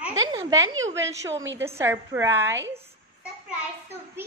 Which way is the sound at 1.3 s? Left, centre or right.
Right.